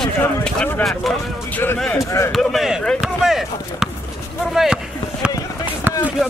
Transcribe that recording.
Little man. Little man. Little man. Little man. Hey, you're the biggest man.